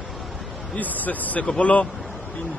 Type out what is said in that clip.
This is Sekobolo in